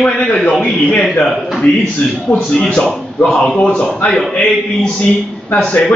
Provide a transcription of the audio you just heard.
为那个溶液里面的离子不止一种，有好多种，那有 A、B、C，那谁会？